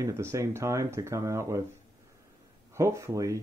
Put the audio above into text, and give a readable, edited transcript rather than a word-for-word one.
At the same time to come out with hopefully